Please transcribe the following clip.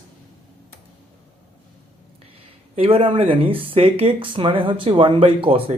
এইবারে আমরা জানি সেক এক্স মানে হচ্ছে 1 by cos x.